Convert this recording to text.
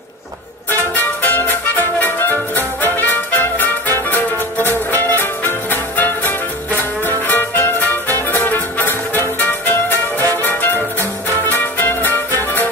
(no speech)